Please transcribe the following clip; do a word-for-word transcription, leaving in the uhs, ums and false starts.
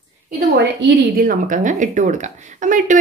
ഇതുപോലെ ഈ രീതിയിൽ നമുക്കങ്ങ് ഇട്ട് കൊടുക്കാം. നമ്മൾ ഇട്ട്.